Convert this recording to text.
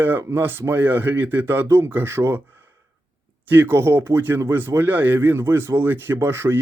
Нас має гріти та думка, що ті, кого Путін визволяє, він визволить хіба що.